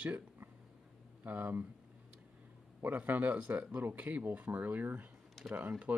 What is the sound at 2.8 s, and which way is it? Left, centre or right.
Speech, right.